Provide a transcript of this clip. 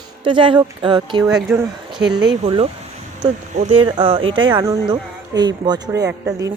তো যাই হোক, কেউ একজন খেললেই হলো। তো ওদের এটাই আনন্দ এই বছরে একটা দিন।